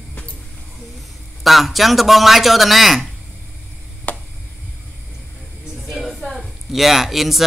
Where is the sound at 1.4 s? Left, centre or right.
Centre.